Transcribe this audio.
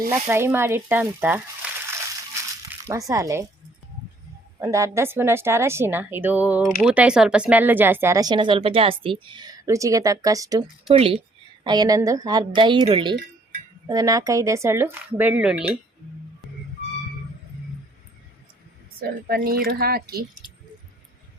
ಎಲ್ಲ ಫ್ರೈ ಮಾಡಿಟ್ಟಂಥ ಮಸಾಲೆ, ಒಂದು ಅರ್ಧ ಸ್ಪೂನಷ್ಟು ಅರಶಿನ. ಇದು ಬೂತಾಯಿ ಸ್ವಲ್ಪ ಸ್ಮೆಲ್ ಜಾಸ್ತಿ, ಅರಶಿನ ಸ್ವಲ್ಪ ಜಾಸ್ತಿ. ರುಚಿಗೆ ತಕ್ಕಷ್ಟು ಹುಳಿ, ಹಾಗೆ ನಂದು ಅರ್ಧ ಈರುಳ್ಳಿ, ಒಂದು ನಾಲ್ಕೈದು ಎಸಳು ಬೆಳ್ಳುಳ್ಳಿ, ಸ್ವಲ್ಪ ನೀರು ಹಾಕಿ.